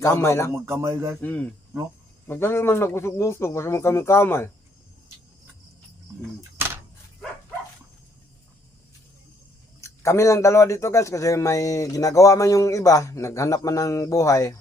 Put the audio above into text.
Kamay lang. Magkamay, guys. No? Madali man magusok-gusok basta magkamay-kamay. Kami lang dalawa dito, guys, kasi may ginagawa man yung iba, naghanap man ng buhay.